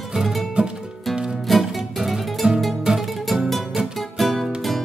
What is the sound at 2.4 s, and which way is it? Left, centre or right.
Music, right.